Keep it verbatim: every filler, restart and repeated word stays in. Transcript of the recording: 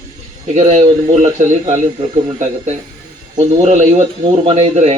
ಯಾಕೆಂದರೆ ಒಂದು ಮೂರು ಲಕ್ಷ ಲೀಟ್ರ್ ಹಾಲಿನ ಪ್ರೊಕ್ಯೂರ್ಮೆಂಟ್ ಆಗುತ್ತೆ. ಒಂದು ಊರಲ್ಲಿ ಐವತ್ತು ನೂರು ಮನೆ ಇದ್ದರೆ.